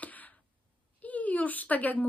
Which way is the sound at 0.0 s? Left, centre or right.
Left.